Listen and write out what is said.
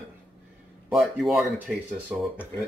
But you are going to taste this, so if